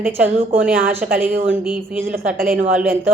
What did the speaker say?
అంటే చదువుకొని ఆశ కలిగి ఉండి ఫీజులు కట్టలేని వాళ్ళు ఎంతో.